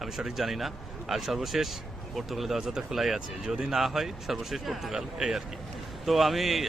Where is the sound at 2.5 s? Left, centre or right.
Centre.